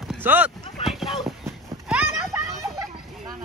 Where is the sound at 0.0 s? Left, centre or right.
Centre.